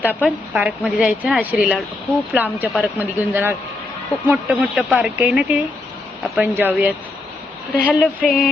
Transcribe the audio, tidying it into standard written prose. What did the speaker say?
आपण पार्कमध्ये जायचं ना, श्रीला खूप लांबच्या पार्कमध्ये घेऊन जाणार. खूप मोठं मोठं पार्क आहे ना ते, आपण जाऊयात. तर हॅलो फ्रेंड.